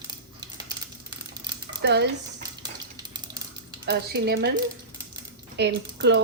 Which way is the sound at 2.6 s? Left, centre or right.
Centre.